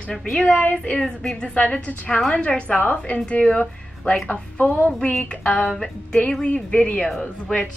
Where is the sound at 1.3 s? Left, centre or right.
Left.